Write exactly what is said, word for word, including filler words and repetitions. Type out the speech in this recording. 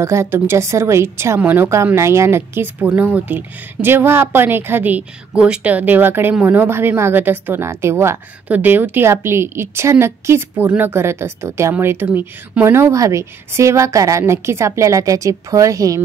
बघा, तुमच्या सर्व इच्छा मनोकामना या नक्कीच पूर्ण होतील. जेव्हा आपण एखादी गोष्ट देवाकडे मनोभावे मागत असतो ना, तेव्हा तो देव ती आपली इच्छा नक्कीच पूर्ण करत असतो. त्यामुळे तुम्ही मनोभावे सेवा करा, नक्कीच आपल्याला त्याचे फळ हे.